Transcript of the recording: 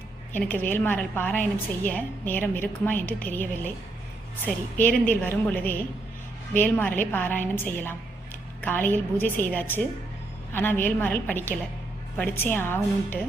எனக்கு வேல்மாறல் பாராயணம் செய்ய நேரம் இருக்குமா என்று தெரியவில்லை. சரி, பேருந்தில் வரும் பொழுதே வேல்மாறலை பாராயணம் செய்யலாம். காலையில் பூஜை செய்தாச்சு. ஆனால் வேல்மாறல் படிக்கலை. படித்தே ஆகணுன்ட்டு.